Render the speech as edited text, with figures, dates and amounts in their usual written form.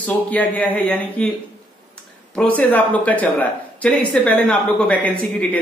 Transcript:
Show किया गया है, यानी कि प्रोसेस आप लोग का चल रहा है। चलिए इससे पहले मैं आप लोग को वैकेंसी की डिटेल।